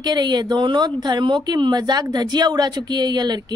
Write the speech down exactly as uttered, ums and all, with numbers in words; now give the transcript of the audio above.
के रही है। दोनों धर्मों की मजाक धज्जियां उड़ा चुकी है यह लड़की।